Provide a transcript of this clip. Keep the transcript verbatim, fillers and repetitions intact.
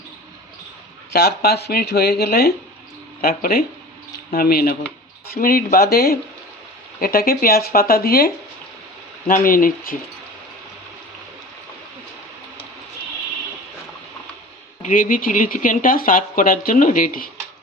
চার পাঁচ মিনিট হয়ে গেলে তারপরে নামিয়ে নেব। পাঁচ মিনিট বাদে এটাকে পেঁয়াজ পাতা দিয়ে নামিয়ে নিচ্ছি। গ্রেভি চিলি চিকেনটা সার্ভ করার জন্য রেডি।